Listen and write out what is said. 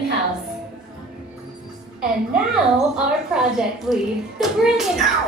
House. And now, our project lead, the brilliant.